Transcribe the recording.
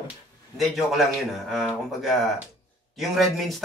Hindi, joke lang yun ah. Kumbaga, yung Red Means.